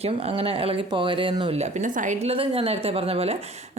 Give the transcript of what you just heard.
അങ്ങനെ ഇളകി പോകരയൊന്നുമില്ല. പിന്നെ സൈഡിലത് ഞാൻ നേരത്തെ പറഞ്ഞ പോലെ.